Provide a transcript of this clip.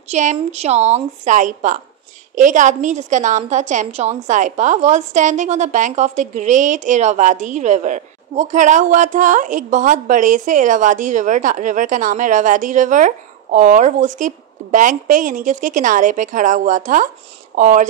Chemchong Saipa, एक आदमी जिसका नाम था चेमचोंग साइपा, was standing on the bank of the great Irrawaddy river. वो खड़ा हुआ था एक बहुत बड़े से इरावादी रिवर, रिवर का नाम है इरावादी रिवर, और वो उसके बैंक पे यानी कि उसके किनारे पे खड़ा हुआ था। और